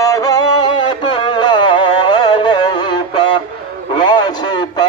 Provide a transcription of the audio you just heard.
सलावतुल्लाह अलैका वास्ता।